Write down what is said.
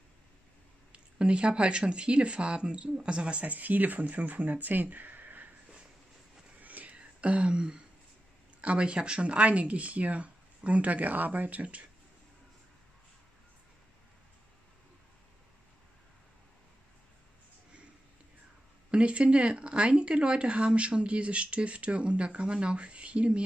Und ich habe halt schon viele Farben, also was heißt viele von 510. Aber ich habe schon einige hier runtergearbeitet. Und ich finde, einige Leute haben schon diese Stifte und da kann man auch viel mehr.